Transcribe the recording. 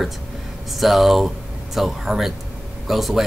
So Hermit goes away.